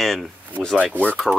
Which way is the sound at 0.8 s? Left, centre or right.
Left.